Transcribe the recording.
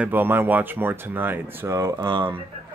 But I might watch more tonight. So.